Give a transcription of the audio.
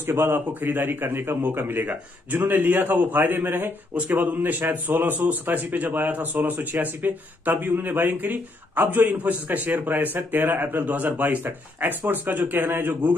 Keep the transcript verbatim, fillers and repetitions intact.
उसके बाद आपको खरीदारी करने का मौका मिलेगा। जिन्होंने लिया था वो फायदे में रहे। उसके बाद उन्होंने शायद सोलह सौ सतासी पे जब आया था, सोलह सौ छियासी पे, तब भी उन्होंने बाइंग करी। अब जो इन्फोसिस का शेयर प्राइस है तेरह अप्रैल दो हज़ार बाईस तक, एक्सपर्ट्स का जो कहना है, जो गूगल।